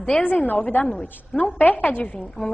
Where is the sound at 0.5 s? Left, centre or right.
Left.